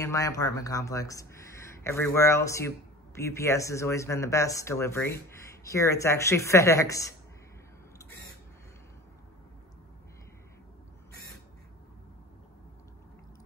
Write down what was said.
In my apartment complex. Everywhere else, UPS has always been the best delivery. Here it's actually FedEx.